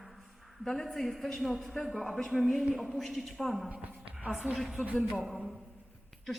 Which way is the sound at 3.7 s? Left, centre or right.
Right.